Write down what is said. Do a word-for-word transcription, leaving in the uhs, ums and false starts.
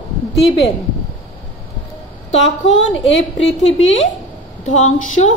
দিবেন, তখন এ পৃথিবী ধ্বংস।